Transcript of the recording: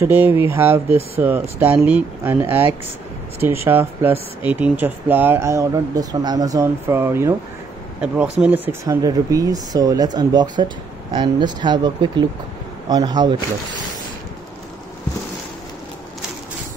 Today we have this Stanley and Axe steel shaft plus 8 inch of plier. I ordered this from Amazon for approximately 600 rupees. So let's unbox it and just have a quick look on how it looks.